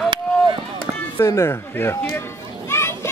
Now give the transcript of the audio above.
In there, yeah.